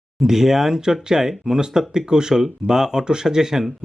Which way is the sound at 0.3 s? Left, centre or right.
Centre.